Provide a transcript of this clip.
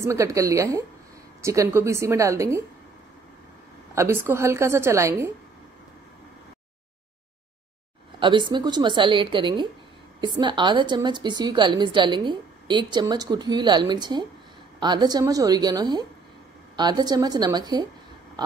में कट कर लिया है। चिकन को भी इसी में डाल देंगे। अब इसको हल्का सा चलाएंगे। अब इसमें कुछ मसाले ऐड करेंगे। इसमें आधा चम्मच पिसी हुई काली मिर्च डालेंगे, 1 चम्मच कुटी हुई लाल मिर्च है, आधा चम्मच ओरिगेनो है, आधा चम्मच नमक है।